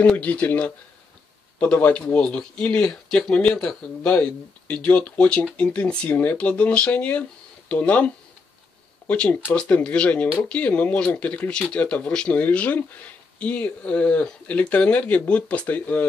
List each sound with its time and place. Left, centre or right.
0.0 s speech: left